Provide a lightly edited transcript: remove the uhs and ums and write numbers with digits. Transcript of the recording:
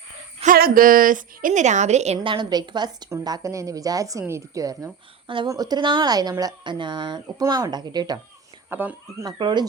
Hello girls, ഇന്ന് രാവിലെ എന്താണ് ബ്രേക്ക്ഫാസ്റ്റ് ഉണ്ടാക്കുന്നതെന്ന് വിചാരിച്ചിങ്ങനെ ഇരിക്കുമായിരുന്നു. അതപ്പം ഒത്തിരി നാളായി നമ്മൾ എന്നാ ഉപ്പുമാവ് ഉണ്ടാക്കിയിട്ട് കേട്ടോ. അപ്പം മക്കളോടും.